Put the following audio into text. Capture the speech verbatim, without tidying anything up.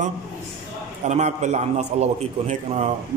أنا ما عم بتبلع على الناس، الله وكيلكم هيك أنا.